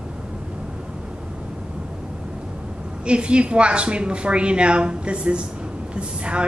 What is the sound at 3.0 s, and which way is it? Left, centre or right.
A woman's voice, right.